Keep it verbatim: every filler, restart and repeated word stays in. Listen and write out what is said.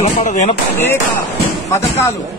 అనేక పథకాలు.